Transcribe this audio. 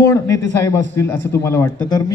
कोण नेते साहेब असतील असं तुम्हाला वाटतं? तर मी